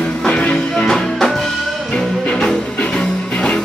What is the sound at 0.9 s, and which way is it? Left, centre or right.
Music, centre.